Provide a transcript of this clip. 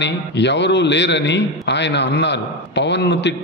ఎవరూ లేరని ఆయన అన్నారు. పవన్ను తిట్టే.